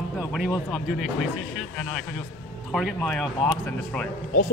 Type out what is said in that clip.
When he was doing the Ecclesia shit, and I could just target my box and destroy it. Also,